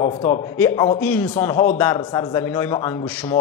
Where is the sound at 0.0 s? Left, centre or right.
Centre.